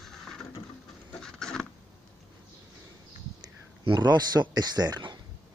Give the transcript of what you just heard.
Un rosso esterno.